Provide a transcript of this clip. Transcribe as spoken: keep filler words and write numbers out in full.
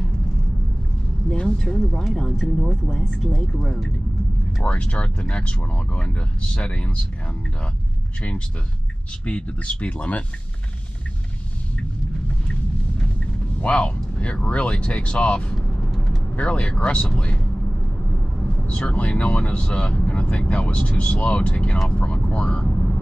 Now turn right onto Northwest Lake Road. Before I start the next one, I'll go into settings and uh, change the speed to the speed limit. Wow, it really takes off fairly aggressively. Certainly no one is uh, gonna think that was too slow taking off from a corner.